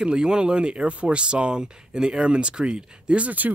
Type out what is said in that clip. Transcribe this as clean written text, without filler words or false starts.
You want to learn the Air Force song and the Airman's Creed. These are two